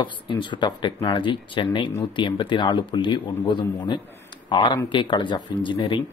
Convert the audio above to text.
Institute of Technology Chennai 184.93, RMK College of Engineering.